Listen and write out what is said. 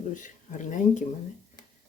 Дуже гарненькі в мене.